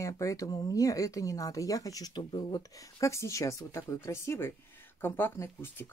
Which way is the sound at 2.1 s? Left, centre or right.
Left.